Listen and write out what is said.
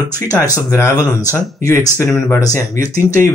Three types of variable हुन्छ। यो एक्सपेरिमेन्टबाट चाहिँ हामी यो तिनटै।